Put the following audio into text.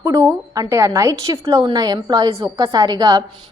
అప్పుడు అంటే ఆ నైట్ షిఫ్ట్లో ఉన్న ఎంప్లాయీస్ ఒక్కసారిగా